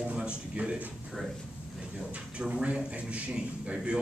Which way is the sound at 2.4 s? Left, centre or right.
Right.